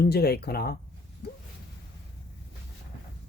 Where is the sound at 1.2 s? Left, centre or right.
Left.